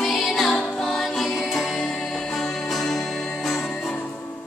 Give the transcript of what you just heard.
Up on you.